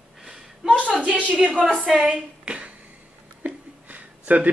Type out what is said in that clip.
Mo so 10,6. Senti.